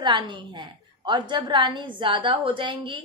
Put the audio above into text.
रानी है। और जब रानी ज़्यादा हो जाएंगी।